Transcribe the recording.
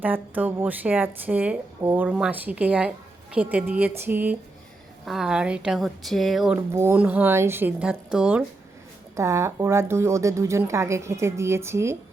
সিদ্ধার্থ বসে আছে, ওর মাসিকে খেতে দিয়েছি। আর এটা হচ্ছে ওর বোন হয় সিদ্ধার্থর। তা ওদের দুজনকে আগে খেতে দিয়েছি।